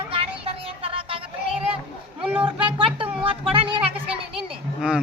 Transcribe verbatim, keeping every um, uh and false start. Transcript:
ಗಾಡಿ ಇಲ್ದಾರ ಏನ್ ತರಕಾಗತ್ತ ನೀರು? ಮುನ್ನೂರು ರೂಪಾಯಿ ಕೊಟ್ಟು ಮೂವತ್ತು ಕೊಡ ನೀರು ಹಾಕಿಸ್ಕೊಂಡಿವಿ ನಿನ್ನೆ. ಹಾಂ.